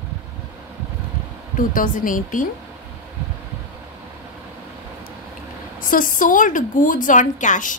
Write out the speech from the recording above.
2018. So sold goods on cash.